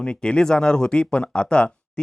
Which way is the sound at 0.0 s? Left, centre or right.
Centre.